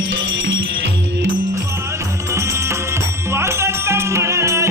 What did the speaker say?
स्वागतम.